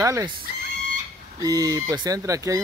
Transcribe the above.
Y pues entra aquí hay